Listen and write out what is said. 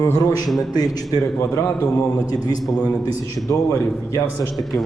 Гроші на тих 4 квадрати, умовно ті 2,5 тисячі доларів, я все ж таки.